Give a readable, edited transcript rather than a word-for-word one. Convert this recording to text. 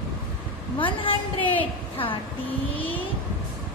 113.